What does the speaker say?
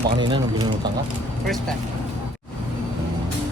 Ba kanina nung binunutan ka? First time.